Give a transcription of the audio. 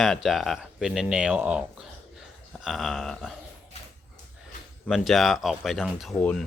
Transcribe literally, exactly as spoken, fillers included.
จะเป็นในแนวออก อ่า มันจะออกไปทางโทน